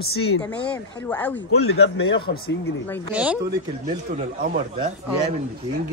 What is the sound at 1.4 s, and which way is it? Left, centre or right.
Speech, left.